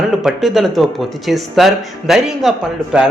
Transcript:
పనులు పట్టుదలతో పూర్తి చేస్తారు. ధైర్యంగా పనులు